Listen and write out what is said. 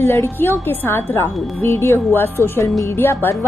लड़कियों के साथ राहुल, वीडियो हुआ सोशल मीडिया पर।